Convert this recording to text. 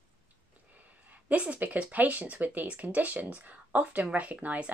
This is because patients with these conditions often recognise